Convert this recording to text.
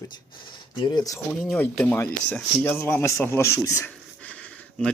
Юрець, хуйньой ти маєшся. Я з вами соглашусь. На.